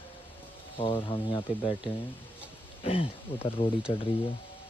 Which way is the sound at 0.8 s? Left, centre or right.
Centre.